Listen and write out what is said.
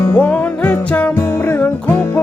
วอนให้จำเรื่องของผม